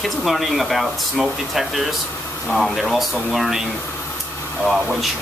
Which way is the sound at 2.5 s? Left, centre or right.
Centre.